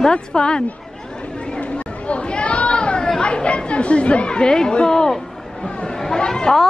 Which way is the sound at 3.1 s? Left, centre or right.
Left.